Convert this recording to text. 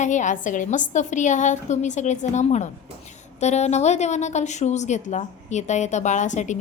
आहे आज सगळे मस्त फ्री आहात तुम्ही सगळेजण म्हणून. तर नवरदेवांना काल शूज घेतला. येता येता बाळासाठी.